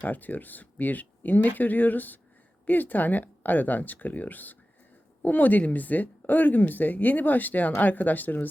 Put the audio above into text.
Çıkartıyoruz. Bir ilmek örüyoruz. Bir tane aradan çıkarıyoruz. Bu modelimizi örgümüze yeni başlayan arkadaşlarımız